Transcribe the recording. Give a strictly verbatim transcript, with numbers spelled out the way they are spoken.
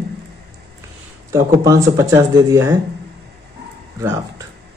तो आपको पाँच सौ पचास दे दिया है राफ्ट।